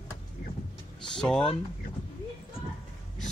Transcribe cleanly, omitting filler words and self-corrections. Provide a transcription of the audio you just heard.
Son.